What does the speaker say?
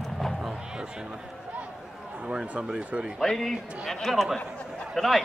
Oh, there's Santa. He's wearing somebody's hoodie. Ladies and gentlemen, tonight.